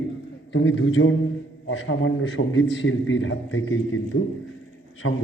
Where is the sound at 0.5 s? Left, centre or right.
Left.